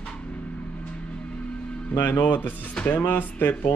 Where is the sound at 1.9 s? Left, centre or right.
Left.